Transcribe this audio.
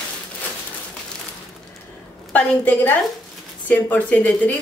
Pan integral, 100% de trigo.